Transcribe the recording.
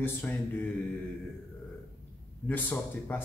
Soin de ne sortez pas.